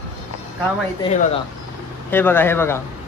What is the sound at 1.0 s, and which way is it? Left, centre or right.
Speech, left.